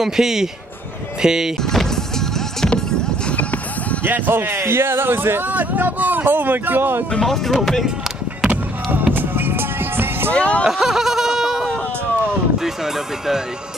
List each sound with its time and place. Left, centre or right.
0.0 s speech: centre
4.3 s speech: right
5.5 s speech: right
7.2 s speech: centre
8.5 s music: right
9.1 s music: right
10.3 s speech: left
10.6 s a sound: centre